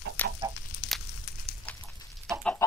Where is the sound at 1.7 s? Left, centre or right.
Centre.